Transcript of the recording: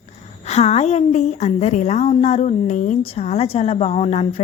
Hi అండి, అందరు ఎలా ఉన్నారు? నేను చాలా చాలా బాగున్నాను.